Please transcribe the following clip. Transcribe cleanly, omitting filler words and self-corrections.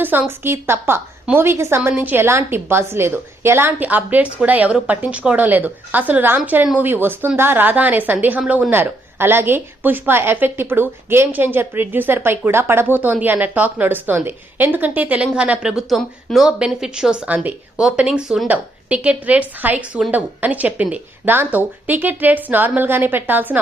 Songs కి తప్ప మూవీకి సంబంధించి ఎలాంటి బజ్ లేదు. ఎలాంటి అప్డేట్స్ కూడా ఎవరూ పట్టించుకోవడం లేదు. అసలు రామ్ చరణ్ మూవీ వస్తుందా రాదా అనే సందేహంలో ఉన్నారు. అలాగే పుష్ప ఎఫెక్ట్ ఇప్పుడు game changer producer పై కూడా పడబోతోంది అన్న టాక్ నడుస్తోంది. ఎందుకంటే తెలంగాణ ప్రభుత్వం no benefit shows అంది. ఓపెనింగ్స్ ఉండవు, ticket rates hikes ఉండవు అని చెప్పింది. దాంతో ticket rates normal గానే పెట్టాల్సిన.